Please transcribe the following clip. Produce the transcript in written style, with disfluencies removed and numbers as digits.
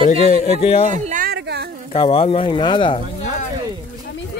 Es que ya. Larga. Cabal, no hay nada.